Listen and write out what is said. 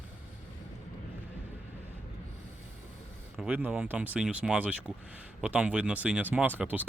Видно вам там синю смазочку. Отам видно синя смазка, то.